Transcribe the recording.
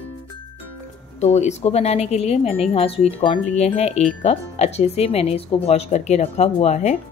तो इसको बनाने के लिए मैंने यहाँ स्वीट कॉर्न लिए हैं 1 कप। अच्छे से मैंने इसको वॉश करके रखा हुआ है।